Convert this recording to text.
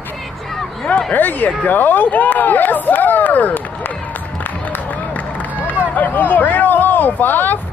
There you go. Yes, sir. Bring it on home, 5.